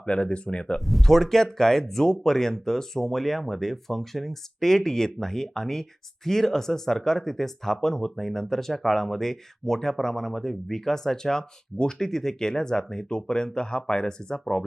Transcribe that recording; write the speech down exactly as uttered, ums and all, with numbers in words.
आपल्याला दिसून येतं. थोडक्यात काय, जोपर्यंत सोमालियामध्ये फंक्शनिंग स्टेट येत नाही आणि स्थिर असं सरकार तिथे स्थापन होत नाही, नंतरच्या काळामध्ये मोठ्या प्रमाणामध्ये विकासाच्या गोष्टी तिथे केल्या जात नाही, तोपर्यंत हा पायरसीचा प्रॉब्लेम.